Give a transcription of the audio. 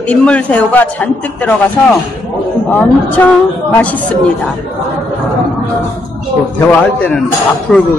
민물새우가 잔뜩 들어가서 엄청 맛있습니다. 대화할 때는 앞으로 보고.